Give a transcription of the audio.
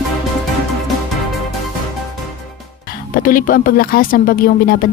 Patuloy po ang paglakas ng bagyong binabantayan.